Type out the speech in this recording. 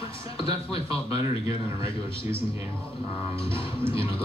It definitely felt better to get in a regular season game. You know,